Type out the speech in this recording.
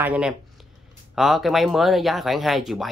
nha anh em. Đó, cái máy mới nó giá khoảng 2,7 triệu.